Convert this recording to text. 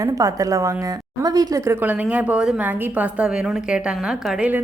பார்த்துடலாம் வாங்க. நம்ம வீட்டில் இருக்கிற குழந்தைங்க எப்போவது மேகி பாஸ்தா வேணும்னு கேட்டாங்கன்னா கடையிலேருந்து.